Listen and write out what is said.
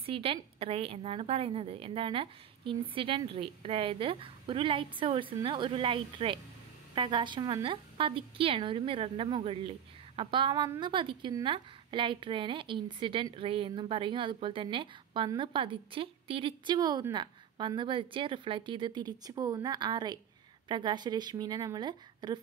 Incident ray എന്നാണ് പറയുന്നത്. എന്താണ് ഇൻസിഡൻറ്റ് റേ? അതായത് ഒരു ലൈറ്റ് സോഴ്സിൽ നിന്ന് ഒരു ലൈറ്റ് റേ, പ്രകാശം വന്ന് പതിക്കുകയാണ് ഒരു മിററിന്റെ മുകളിൽ. അപ്പോൾ ആ വന്ന് പതിക്കുന്ന ലൈറ്റ് റേനെ ഇൻസിഡൻറ്റ് റേ എന്നും പറയും. അതുപോലെ തന്നെ വന്ന് പതിച്ച് തിരിച്ചു പോകുന്ന, വന്ന് പതിച്ച് റിഫ്ലക്റ്റ് ചെയ്ത് തിരിച്ചു പോകുന്ന ആ റേ, പ്രകാശരശ്മിനെ നമ്മൾ.